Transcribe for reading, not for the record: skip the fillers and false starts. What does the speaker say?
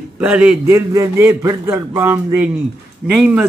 پہلے دل دیندے فیر تڑپاندے نی۔ نہیں۔